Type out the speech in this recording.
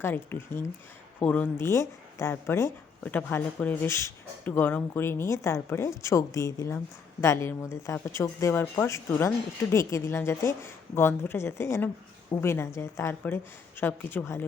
আর একটু হিং ফোড়ন দিয়ে তারপরে ওটা ভালো করে বেশ একটু গরম করে নিয়ে তারপরে ছোঁক দিয়ে দিলাম ডালের মধ্যে। তারপর ছোঁক দেওয়ার পর তুরন্ত একটু ঢেকে দিলাম যাতে গন্ধটা যাতে যেন উবে না যায়। তারপরে সব কিছু ভালো।